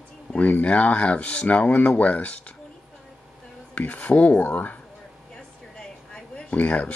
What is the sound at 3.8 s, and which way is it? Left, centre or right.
Speech, left.